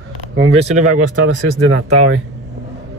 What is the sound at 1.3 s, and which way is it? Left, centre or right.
Speech, right.